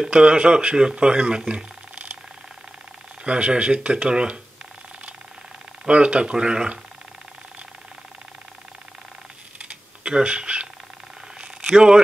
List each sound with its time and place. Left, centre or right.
0.1 s speech: right
3.3 s speech: right
5.9 s speech: right
9.6 s typing: right
11.4 s a sound: centre